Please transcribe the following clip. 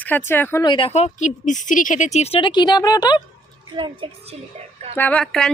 খাচ্ছে এখন। ওই দেখো কি বিশ্রী খেতে চিপস, ওটা কি নাম রে ওটা? বাবা।